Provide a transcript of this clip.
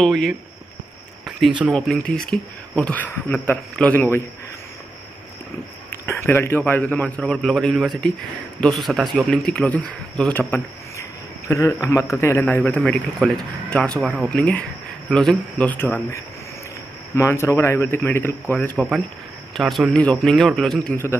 तो ये 309 ओपनिंग थी इसकी और 269 क्लोजिंग हो गई। Faculty of Ayurveda Mansarovar global university 287 opening थी, क्लोजिंग 256। फिर हम बात करते हैं LN Ayurveda medical college 412 opening है, closing 294। Mansarovar Ayurvedic medical college Bhopal 419 opening है और क्लोजिंग 310।